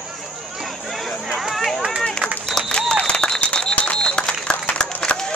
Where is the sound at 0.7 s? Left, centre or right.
Centre.